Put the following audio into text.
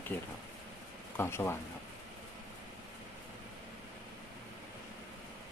เกตครับ ความสว่างครับ